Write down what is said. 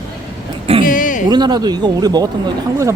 이게 우리나라도 이거 우리 먹었던 거 한국에서.